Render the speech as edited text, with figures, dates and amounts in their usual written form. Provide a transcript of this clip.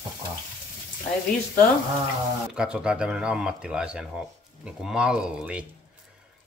Hai visto? Nyt katsotaan tämmönen ammattilaisen niin kuin malli.